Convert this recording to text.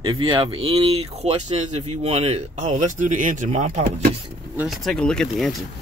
If you have any questions, if you want to, oh, let's do the engine. My apologies. Let's take a look at the engine.